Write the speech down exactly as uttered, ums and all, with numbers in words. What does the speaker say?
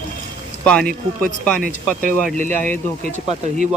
पाणी खूपच पाण्याची पातळी वाढलेली आहे. धोक्याची पातळी ही.